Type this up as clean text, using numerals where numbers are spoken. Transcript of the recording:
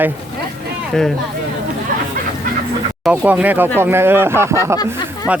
เออ เข้ากล้องแน่เข้ากล้องแน่เออ มา